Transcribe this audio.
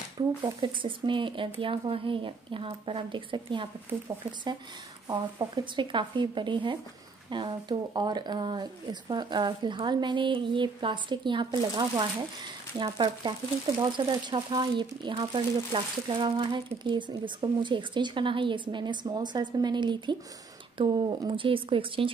2 pockets इसमें दिया हुआ है। यहाँ पर आप देख सकते हैं, यहाँ पर 2 पॉकेट्स है और पॉकेट्स भी काफ़ी बड़ी है। तो और इस पर फ़िलहाल मैंने ये प्लास्टिक यहाँ पर लगा हुआ है। यहाँ पर पैकेजिंग तो बहुत ज़्यादा अच्छा था। ये यहाँ पर जो प्लास्टिक लगा हुआ है क्योंकि इसको मुझे एक्सचेंज करना है। ये मैंने स्मॉल साइज़ में मैंने ली थी, तो मुझे इसको एक्सचेंज।